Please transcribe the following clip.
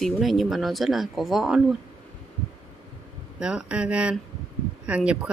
Xíu này nhưng mà nó rất là có võ luôn. Đó, Agan, hàng nhập khẩu.